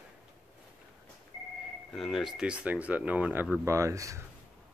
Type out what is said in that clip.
And then there's these things that no one ever buys.